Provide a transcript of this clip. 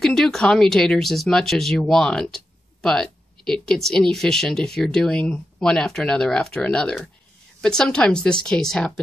Can do commutators as much as you want, but it gets inefficient if you're doing one after another after another. But sometimes this case happens.